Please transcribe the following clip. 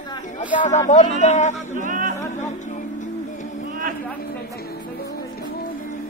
秋山さんボール見て。